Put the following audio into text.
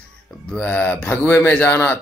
भगवे में जाना।